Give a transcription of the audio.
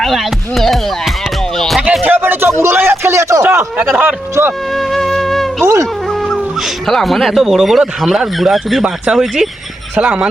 একে খেয়ে বেড়ে চ, মুড়ো লাগে আজকাল আছো। চ, একে ধর। চ তুল। শালা আমার এত বড় বড় ধামড়ার বুড়া চুরি বাচ্চা হয়েছি শালা আমার।